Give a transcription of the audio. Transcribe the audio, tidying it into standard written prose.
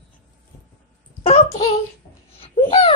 Okay. No.